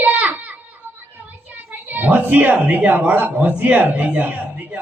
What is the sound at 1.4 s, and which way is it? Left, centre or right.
A woman's voice, right.